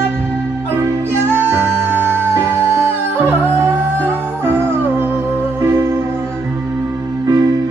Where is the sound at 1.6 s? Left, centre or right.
Right.